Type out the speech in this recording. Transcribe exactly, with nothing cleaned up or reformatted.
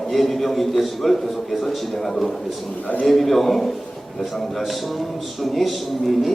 예비병 입대식을 계속해서 진행하도록 하겠습니다. 예비병 대상자 심순희, 신민희.